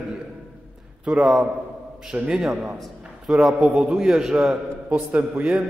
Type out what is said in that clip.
Która przemienia nas, która powoduje, że postępujemy.